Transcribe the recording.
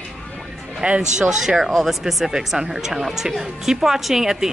And she'll share all the specifics on her channel too. Keep watching. At the